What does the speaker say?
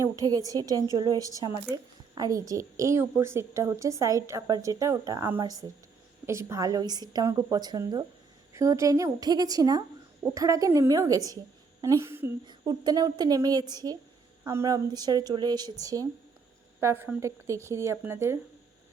উঠে গেছি, ট্রেন চলে এসছে আমাদের। আর এই যে এই উপর সিটটা হচ্ছে সাইড আপার যেটা, ওটা আমার সিট। বেশ ভালো, এই সিটটা আমার খুব পছন্দ। শুধু ট্রেনে উঠে গেছি না, ওঠার আগে নেমেও গেছি, মানে উঠতে না উঠতে নেমে গেছি। আমরা অমৃতসরে চলে এসেছি। প্ল্যাটফর্মটা একটু দেখিয়ে দিই আপনাদের।